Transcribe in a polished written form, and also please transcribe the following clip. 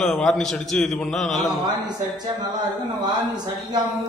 Varnish அடிச்சு இது பண்ணால் நல்லா. வார்னிஷ் அடிச்சா நல்லா இருக்கும். நான் வார்னிஷ் அடிக்காம.